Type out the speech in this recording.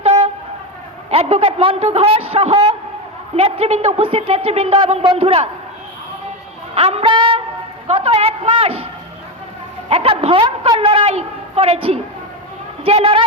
Advocate Montu Ghosh সহ নেতৃবৃন্দ, উপস্থিত নেতৃবৃন্দ এবং বন্ধুরা, আমরা গত এক মাস একটা ভয়ঙ্কর লড়াই করেছি, যে লড়াই।